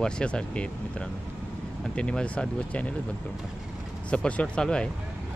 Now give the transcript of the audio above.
वर्षासारखे आहेत मित्रांनो. आणि त्यांनी माझं 7 दिवस चॅनलच बंद करून टाकलं. सफर शॉट चालू आहे.